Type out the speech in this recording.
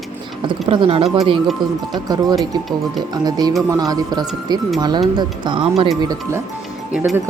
அதுக்கப்புறம் அந்த நடபாதை எங்கே போகுதுன்னு பார்த்தா கருவறைக்கு போகுது. அங்கே தெய்வமான ஆதிபராசக்தி மலர்ந்த தாமரை பீடத்தில் இடது.